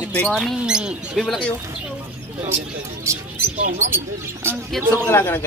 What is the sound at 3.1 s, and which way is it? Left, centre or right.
Speech, right.